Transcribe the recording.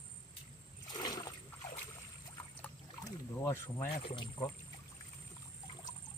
ধোয়ার সময় আছে অঙ্ক।